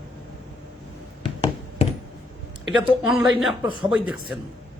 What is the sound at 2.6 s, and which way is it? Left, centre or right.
Speech, centre.